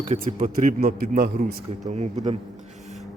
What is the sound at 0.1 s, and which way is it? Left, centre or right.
A man's voice, right.